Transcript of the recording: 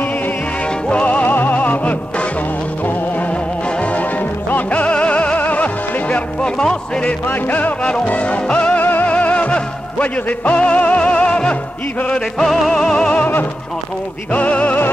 Victoire. Chantons tous en chœur les performances et les vainqueurs, allons sans peur, joyeux efforts, ivres d'efforts, chantons vive.